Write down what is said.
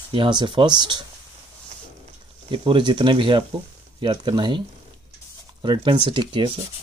यहाँ से फर्स्ट, ये पूरे जितने भी है आपको याद करना है, रेड पेन से टिक किए सर।